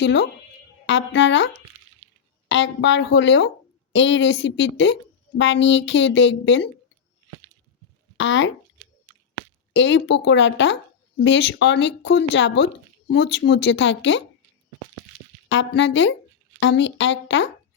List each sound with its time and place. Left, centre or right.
0.0 s speech: left
2.5 s speech: left
8.2 s speech: left
9.7 s speech: left
15.4 s speech: left